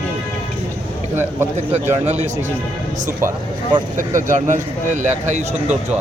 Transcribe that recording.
এখানে প্রত্যেকটা journalist super, প্রত্যেকটা জার্নালিস্টের লেখাই সৌন্দর্য।